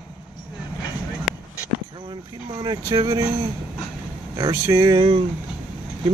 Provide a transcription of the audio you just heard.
Carolina Piedmont activity. Now we're seeing.